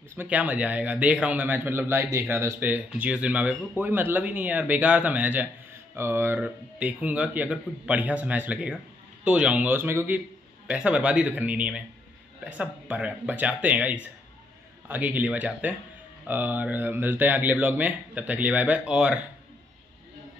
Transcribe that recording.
इसमें क्या मज़ा आएगा। देख रहा हूँ मैं मैच, मतलब लाइव देख रहा था उस पर जियो सिनेमा पे, कोई मतलब ही नहीं है यार, बेकार सा मैच है। और देखूंगा कि अगर कोई बढ़िया सा मैच लगेगा तो जाऊँगा उसमें, क्योंकि पैसा बर्बादी तो करनी नहीं है, मैं पैसा बचाते हैं गाइस, आगे के लिए बचाते हैं। और मिलते हैं अगले ब्लॉग में, तब तक के लिए बाय बाय। और।